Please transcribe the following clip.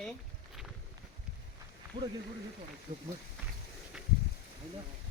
पुढे घे, पुढे घे थोडं.